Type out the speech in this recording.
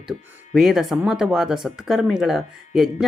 ವೇದ ಸಮ್ಮತವಾದ ಸತ್ಕರ್ಮಿಗಳ ಯಜ್ಞ.